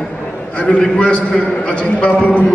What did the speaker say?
I will request Ajit Bapu to